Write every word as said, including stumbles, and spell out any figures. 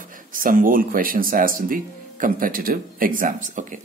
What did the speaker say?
Some old questions asked in the competitive exams. Okay.